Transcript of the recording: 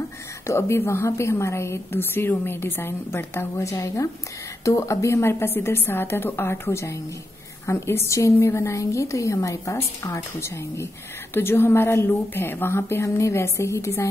तो अभी वहां पे हमारा ये दूसरी रो में डिजाइन बढ़ता हुआ जाएगा। तो अभी हमारे पास इधर 7 है तो 8 हो जाएंगे। हम इस चेन में बनाएंगे तो ये हमारे पास 8 हो जाएंगे। तो जो हमारा लूप है वहां पे हमने वैसे ही डिजाइन।